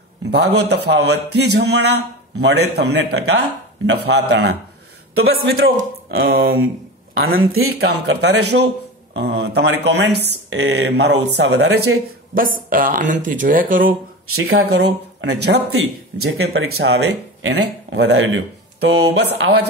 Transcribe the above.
ભાગો તફાવતથી જમણા, મળે તમને ટકા નફા તણા. તો બસ મિત્રો, આનંદથી કામ કરતા રહેશો. તમારી કોમેન્ટ્સ એ મારો ઉત્સાહ વધારે છે. બસ આનંદથી જોયા કરો, શીખા કરો અને ઝડપથી જે કંઈ પરીક્ષા આવે એને વધાવી લ્યો. તો બસ આવા જ.